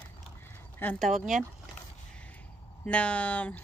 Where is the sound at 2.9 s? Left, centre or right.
Centre.